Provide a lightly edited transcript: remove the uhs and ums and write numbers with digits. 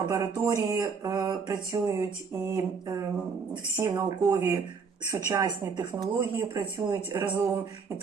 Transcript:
Лабораторії працюють і всі наукові сучасні технології працюють разом. І